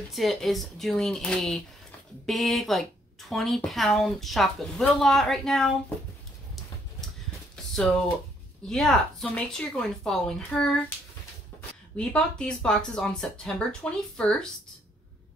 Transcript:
Is doing a big, like 20-pound Shop Goodwill lot right now. So yeah, so make sure you're going following her. We bought these boxes on September 21st.